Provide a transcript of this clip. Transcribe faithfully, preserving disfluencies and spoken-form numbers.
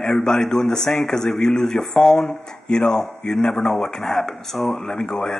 Everybody doing the same, 'cause if you lose your phone, you know, you never know what can happen. So let me go ahead.